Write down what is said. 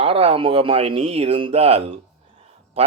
ஆறாமுகமாய் நீ இருந்தால்.